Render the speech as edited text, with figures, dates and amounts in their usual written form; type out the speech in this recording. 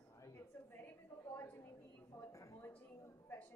It's a very big opportunity for emerging fashion.